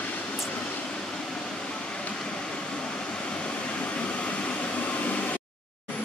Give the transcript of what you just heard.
(no speech)